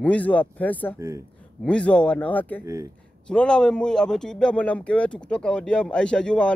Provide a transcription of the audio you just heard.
Mwizi wa pesa, mwizi wa wanawake. Tunaona ametuibia mwanamke wetu kutoka ODM Aisha Juma.